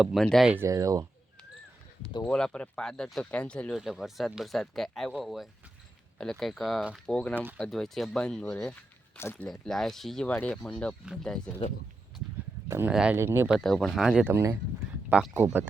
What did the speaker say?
બંધાય છે. જુઓ તો ઓલા પર પાદર તો કેન્સલ, એટલે વરસાદ બરસાદ કંઈ આવ્યો હોય એટલે કંઈક પ્રોગ્રામ અધવચ્ચે બંધ રહે, એટલે આ સીજીવાડી મંડપ બંધાય છે. જો તમને આ નહીં બતાવું, પણ સાંજે તમને પાક્કું બતાવું.